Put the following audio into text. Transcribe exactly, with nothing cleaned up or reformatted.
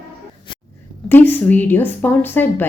This video sponsored by.